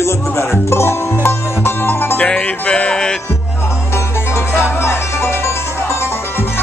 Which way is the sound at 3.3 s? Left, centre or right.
Left.